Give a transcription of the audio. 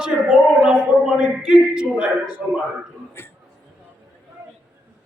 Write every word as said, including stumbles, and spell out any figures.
চেয়ে বড় নাফরমানি কিচ্ছু নাই মুসলমানের জন্য।